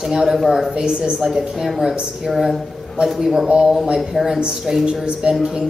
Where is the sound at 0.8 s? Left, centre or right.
Right.